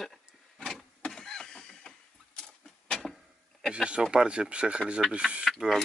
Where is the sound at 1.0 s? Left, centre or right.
Centre.